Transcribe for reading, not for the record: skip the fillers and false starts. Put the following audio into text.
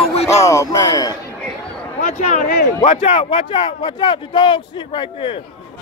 Oh, man. Watch out, hey. Watch out, watch out, watch out. The dog shit right there.